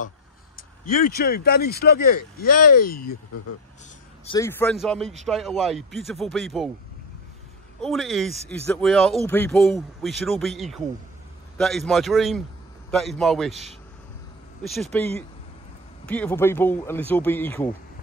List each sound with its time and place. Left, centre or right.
0.6 s speech: left
4.3 s speech: centre
7.8 s speech: centre
14.6 s speech: centre
16.1 s speech: centre